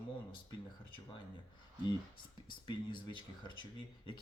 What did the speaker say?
Безумовно, спільне харчування і спільні звички харчові, які